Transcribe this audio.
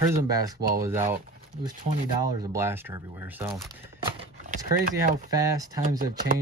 Prizm basketball was out, it was $20 a blaster everywhere. So it's crazy how fast times have changed.